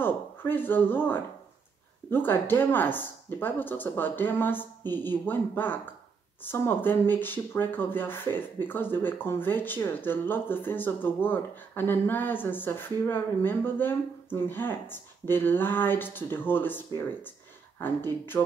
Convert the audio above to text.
Praise the Lord. Look at Demas. The Bible talks about Demas. He went back. Some of them make shipwreck of their faith because they were covetous. They loved the things of the world. Ananias and Sapphira, remember them? In Acts, they lied to the Holy Spirit and they dropped.